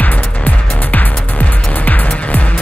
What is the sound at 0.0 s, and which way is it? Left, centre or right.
Music, left.